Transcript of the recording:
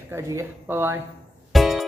Bye.